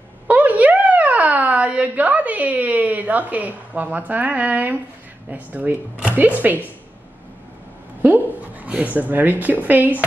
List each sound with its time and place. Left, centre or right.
0.3 s a sound: right
5.3 s speech: right
8.0 s speech: right